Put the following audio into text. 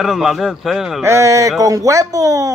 Con huevo.